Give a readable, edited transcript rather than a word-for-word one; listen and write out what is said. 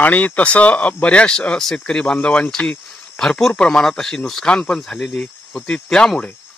आणि तसं बऱ्याच शेतकरी बांधवांची भरपूर प्रमाणात अशी नुकसान पण झालेली होती. त्यामुळे.